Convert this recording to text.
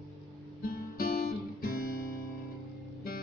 (no speech)